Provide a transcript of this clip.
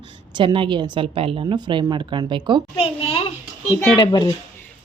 ಚೆನ್ನಾಗಿ ಒಂದು ಸ್ವಲ್ಪ ಎಲ್ಲನೂ ಫ್ರೈ ಮಾಡ್ಕೊಳ್ಬೇಕು. ಈ ಕಡೆ ಬರ್ರಿ.